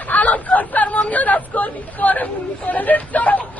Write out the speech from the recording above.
الان کارفرما میاد از کار بیکارمون می‌کنه.